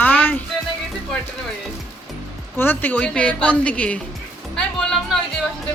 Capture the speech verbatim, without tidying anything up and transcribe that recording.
আয়। ট্রেনে গেছি, পরের ট্রেনে বাড়ি গেছি। কোথার থেকে? ওই পে কোন দিকে? আমি বললাম না, ওই যে বাসে।